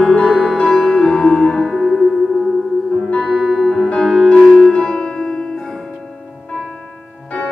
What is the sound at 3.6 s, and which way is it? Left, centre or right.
Music, centre.